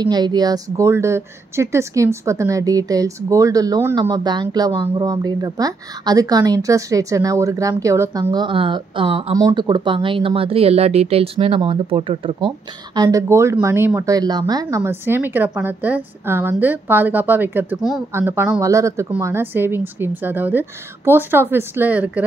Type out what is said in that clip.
Ideas, gold சிட்டு schemes பற்றின details, gold loan நம்ம பேங்க்கில் வாங்குகிறோம் அப்படின்றப்ப அதுக்கான இன்ட்ரெஸ்ட் ரேட்ஸ் என்ன, ஒரு கிராமுக்கு எவ்வளோ தங்கம் அமௌண்ட்டு கொடுப்பாங்க, இந்த மாதிரி எல்லா டீட்டெயில்ஸுமே நம்ம வந்து போட்டுட்ருக்கோம். அண்டு கோல்டு மணி மட்டும் இல்லாமல் நம்ம சேமிக்கிற பணத்தை வந்து பாதுகாப்பாக வைக்கிறதுக்கும் அந்த பணம் வளரத்துக்குமான சேவிங் ஸ்கீம்ஸ், அதாவது போஸ்ட் ஆஃபீஸில் இருக்கிற.